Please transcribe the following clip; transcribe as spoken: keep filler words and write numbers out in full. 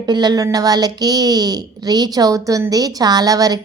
పిల్లలు ఉన్న వాళ్ళకి రీచ్ అవుతుంది చాలా వరకు.